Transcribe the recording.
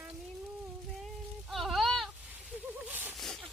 ઓહો.